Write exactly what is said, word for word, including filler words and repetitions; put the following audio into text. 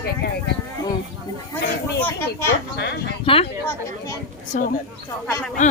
อืม ฮะ สอง เออ